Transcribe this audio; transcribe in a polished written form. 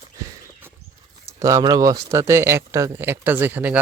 তো আমরা বস্তাতে একটা একটা যেখানে।